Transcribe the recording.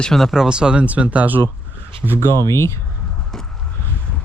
Jesteśmy na prawosławnym cmentarzu w Gomi.